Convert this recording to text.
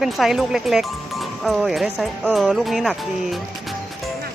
เป็นไซส์ลูกเล็ก ๆ เอออยากได้ไซส์เออลูกนี้หนักดี